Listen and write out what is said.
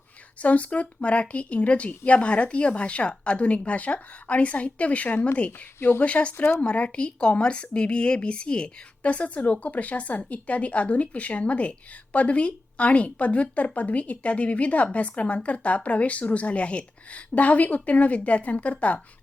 संस्कृत, मराठी, इंग्रजी या भारतीय भाषा, आधुनिक भाषा आणि साहित्य विषयांमध्ये योगशास्त्र, मराठी, commerce, BBA, BCA तसंच लोकप्रशासन इत्यादी आधुनिक विषयांमध्ये पदवी आणि पदव्युत्तर पदवी इत्यादी विविध अभ्यासक्रमांकरता प्रवेश सुरू झाले आहेत. 10वी उत्तीर्ण विद्यार्थ्यांकरता.